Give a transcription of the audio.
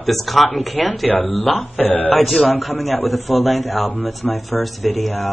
This cotton candy, I love it. I do. I'm coming out with a full-length album. It's my first video.